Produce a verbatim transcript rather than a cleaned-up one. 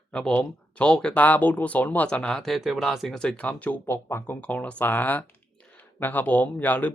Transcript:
ครับผมโชคชะตาบุญกุศลวาสนาเทพเทวดาสิ่งศักดิ์สิทธิ์ค้ำชูปกปักคุ้มครองรักษา นะครับผมอย่าลืม